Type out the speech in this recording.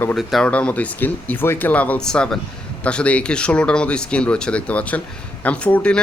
মোটামুটি 13টার মতো skin, Ivo একে লেভেল 7, তার সাথে একে 16টার মতো স্কিন রয়েছে দেখতে পাচ্ছেন। M14।